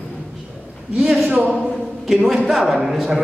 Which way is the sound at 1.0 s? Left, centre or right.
Centre.